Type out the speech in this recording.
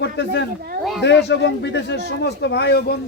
করতেছেন দেশ এবং বিদেশের সমস্ত ভাই ও বন্ধু।